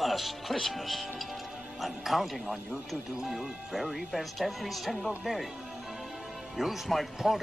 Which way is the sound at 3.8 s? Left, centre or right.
Right.